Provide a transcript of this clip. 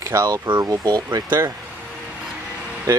Caliper will bolt right there. It